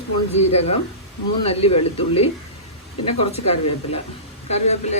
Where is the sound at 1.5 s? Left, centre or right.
Centre.